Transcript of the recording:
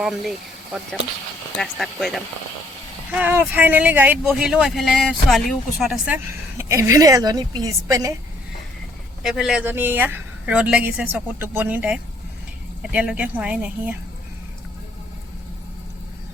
ক'ম দেই ক'ত যাম, ৰাস্তাত কৈ যাম। ফাইনেলি গাড়ীত বহিলোঁ। এইফালে ছোৱালীও কোচত আছে, এইফালে এজনী পিছপিনে, এইফালে এজনী। এয়া ৰ'দ লাগিছে, চকুত টোপনি তাই এতিয়ালৈকে হোৱাই নাই। সেয়া।